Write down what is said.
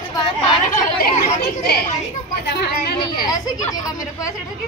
ऐसे कीजिएगा मेरे को, ऐसे।